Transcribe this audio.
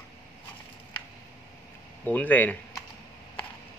4 dề này.